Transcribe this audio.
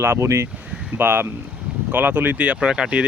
লাবণী বা কলাতলিতে আপনারা কাটিয়ে।